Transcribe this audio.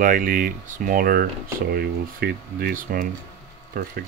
Slightly smaller, so it will fit this one perfect.